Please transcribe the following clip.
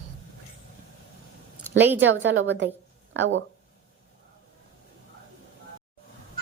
લઈ જાઓ, ચાલો બધાય આવો.